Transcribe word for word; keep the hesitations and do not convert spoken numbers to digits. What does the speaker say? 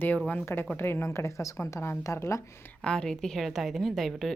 ದೇವ್ರು ಒಂದು ಕಡೆ ಕೊಟ್ಟರೆ ಇನ್ನೊಂದು ಕಡೆ ಕಸ್ಕೊತಾನ ಅಂತಾರಲ್ಲ, ಆ ರೀತಿ ಹೇಳ್ತಾ ಇದ್ದೀನಿ. ದಯವಿಟ್ಟು.